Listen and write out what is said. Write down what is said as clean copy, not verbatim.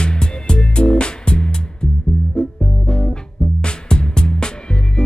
(no speech)